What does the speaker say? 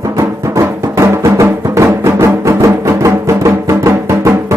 (no speech)